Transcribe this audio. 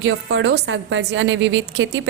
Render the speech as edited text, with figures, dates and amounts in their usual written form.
ફળો, શાકભાજી અને વિવિધ ખેતી.